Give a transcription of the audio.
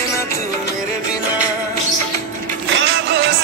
ना तू मेरे बिना।